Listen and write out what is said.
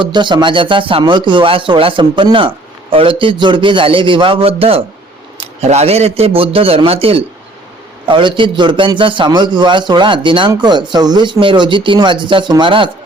बौद्ध समाजाचा सामूहिक विवाह सोहळा संपन्न. 38 जोडपे झाले विवाहबद्ध. रावेर येथे बौद्ध धर्मातील 38 जोडप्यांचा सामूहिक विवाह सोहळा दिनांक 26 मे रोजी 3 वाजेच्या सुमारास.